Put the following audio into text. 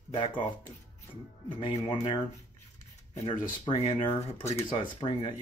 back off the main one there. And there's a spring in there, a pretty good sized spring that